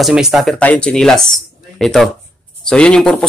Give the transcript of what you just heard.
Kasi may stopper tayong chinilas. Ito. So yun yung purpose.